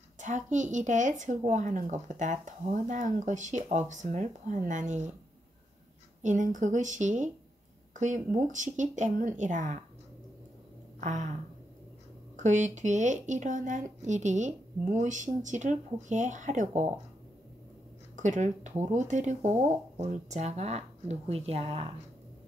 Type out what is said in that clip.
자기 일에 즐거워하는 것보다 더 나은 것이 없음을 보았나니 이는 그것이 그의 몫이기 때문이라. 아, 그의 뒤에 일어난 일이 무엇인지를 보게 하려고 그를 도로 데리고 올 자가 누구이랴.